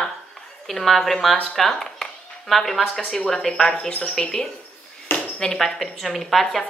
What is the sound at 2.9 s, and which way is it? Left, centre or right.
Speech, centre.